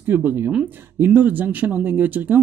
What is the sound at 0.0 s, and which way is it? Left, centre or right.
Speech, right.